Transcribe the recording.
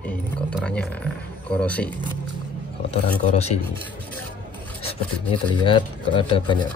Ini kotorannya, korosi, kotoran korosi. Seperti ini terlihat ada banyak.